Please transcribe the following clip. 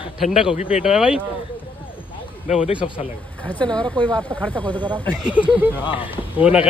ठंडक होगी पेट में भाई। मैं वो देख सबसे अलग। खर्चा ना करो, कोई बात ना, खर्चा खुद करो। वो ना।